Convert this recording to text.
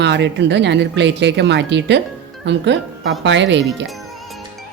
മാറിയിട്ടുണ്ട്. ഞാനൊരു പ്ലേറ്റിലേക്ക് മാറ്റിയിട്ട് നമുക്ക് പപ്പായ വേവിക്കാം.